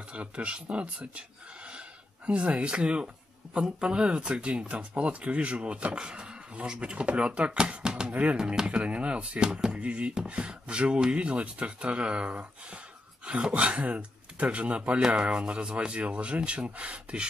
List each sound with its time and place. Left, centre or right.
0.1 s speech: right
8.1 s speech: right
8.4 s speech: right
15.0 s speech: centre